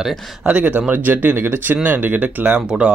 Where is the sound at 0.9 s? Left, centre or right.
Right.